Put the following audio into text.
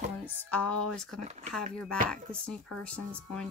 One's always going to have your back. This new person's going